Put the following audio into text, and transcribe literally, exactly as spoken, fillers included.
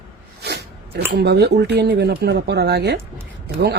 এরকমভাবে উল্টিয়ে নেবেন আপনারা পরার আগে এবং।